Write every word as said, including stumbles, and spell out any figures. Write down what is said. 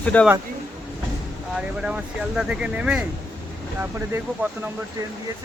কিছুটা বাকি। আর এবারে আমার শিয়ালদা থেকে নেমে তারপরে দেখবো কত নম্বর ট্রেন দিয়েছে।